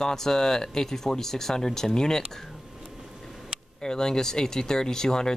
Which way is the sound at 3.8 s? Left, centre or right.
Left.